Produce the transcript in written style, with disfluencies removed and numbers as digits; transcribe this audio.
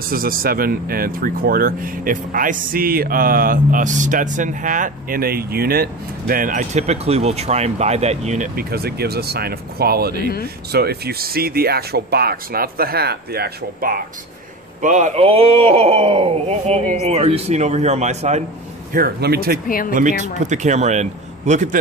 This is a 7 3/4. If I see a Stetson hat in a unit, then I typically will try and buy that unit because it gives a sign of quality. So if you see the actual box, not the hat, the actual box. But, oh, are you seeing over here on my side? Here, let me put the camera in. Look at this.